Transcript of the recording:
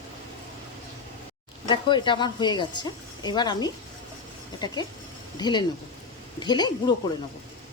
দেখো এটা আমার হয়ে গেছে। এবার আমি এটাকে ঢেলে নেব, ঢেলে গুঁড়ো করে নেব।